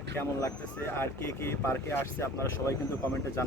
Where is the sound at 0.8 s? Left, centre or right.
Left.